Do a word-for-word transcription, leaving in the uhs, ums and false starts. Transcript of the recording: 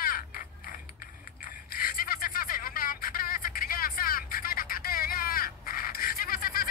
Se você fazer o mal pra essa criança, vai dar cadeia. Se você fazer